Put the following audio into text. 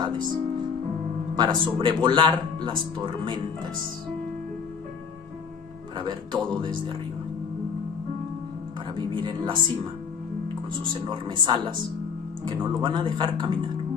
Para sobrevolar las tormentas, para ver todo desde arriba, para vivir en la cima con sus enormes alas que no lo van a dejar caminar.